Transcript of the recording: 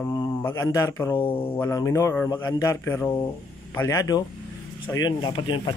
Mag-andar pero walang minor or mag-andar pero palyado. So yun, dapat yun.